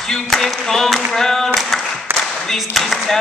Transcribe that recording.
You can't come round. At least just tell.